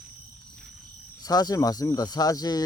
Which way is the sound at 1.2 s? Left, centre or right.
Centre.